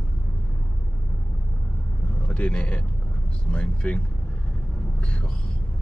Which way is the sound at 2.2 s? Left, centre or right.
Left.